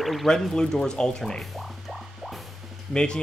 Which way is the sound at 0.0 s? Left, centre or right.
Centre.